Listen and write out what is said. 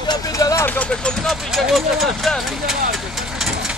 Piglia largo perché sennò finisce contro sta gente.